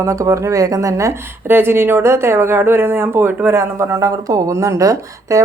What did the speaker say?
എന്നൊക്കെ പറഞ്ഞ് വേഗം തന്നെ രജനീനോട് തേവകാട് വരെ ഞാൻ പോയിട്ട് വരാമെന്ന് പറഞ്ഞുകൊണ്ട് അങ്ങോട്ട് പോകുന്നുണ്ട്.